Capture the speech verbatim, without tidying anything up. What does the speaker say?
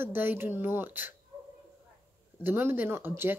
They do not, the moment they're not object.